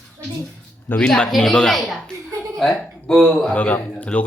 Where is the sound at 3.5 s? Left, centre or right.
Left.